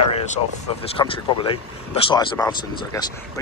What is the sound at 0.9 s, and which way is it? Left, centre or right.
Speech, centre.